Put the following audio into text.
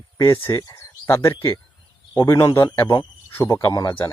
পেয়েছে তাদেরকে অভিনন্দন এবং শুভকামনা জানাই।